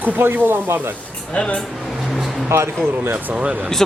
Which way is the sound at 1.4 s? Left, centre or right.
Centre.